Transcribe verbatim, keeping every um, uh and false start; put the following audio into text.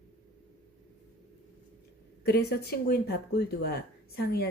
그래서 친구인 밥 굴드와 상의한.